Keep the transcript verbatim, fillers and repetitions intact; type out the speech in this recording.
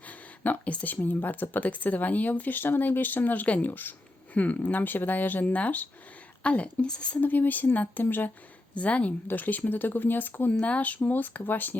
No, jesteśmy nim bardzo podekscytowani i obwieszczamy najbliższym nasz geniusz. Hmm, nam się wydaje, że nasz, ale nie zastanowimy się nad tym, że zanim doszliśmy do tego wniosku, nasz mózg właśnie